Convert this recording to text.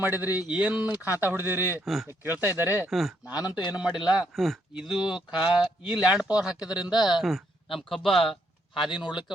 ಮಾಡಿದ್ರಿ, ಏನ್ ಖಾತಾ ಹೊಡೆದಿರಿ ಕೇಳ್ತಾ ಇದ್ದಾರೆ. ನಾನಂತೂ ಏನು ಮಾಡಿಲ್ಲ. ಇದು ಈ ಲ್ಯಾಂಡ್ ಪವರ್ ಹಾಕಿದ್ರಿಂದ ನಮ್ ಕಬ್ಬ ಹಾದಿ ನೋಡ್ಲಿಕ್ಕೆ.